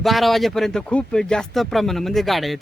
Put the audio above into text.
12 वाजेपर्यंत खूप जास्त प्रमाणामध्ये गाड्या येतात.